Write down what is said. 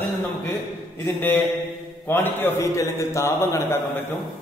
അതിൽ നിന്ന് നമുക്ക് ഇതിന്റെ quantity of heat അല്ലെങ്കിൽ താപം കണക്കാക്കാൻ പറ്റും.